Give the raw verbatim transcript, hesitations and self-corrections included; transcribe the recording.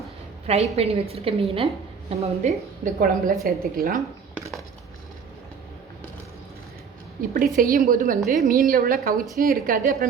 Fry பண்ணி வச்சுருக்க மீனை நம்ம வந்து இந்த குழம்புல சேர்த்துக்கலாம். இப்படி செய்யும்போது வந்து மீனில் உள்ள கவுச்சியும் இருக்காது, அப்புறம்.